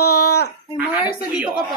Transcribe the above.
Ay, Mars, nandito ka pa.